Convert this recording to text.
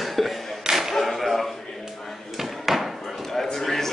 I don't know. I have the reason.